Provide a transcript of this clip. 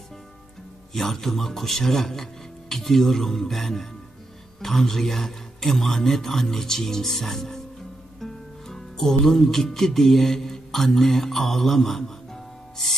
Yardıma koşarak gidiyorum ben. Tanrı'ya emanet anneciğim sen. Oğlun gitti diye anne ağlama.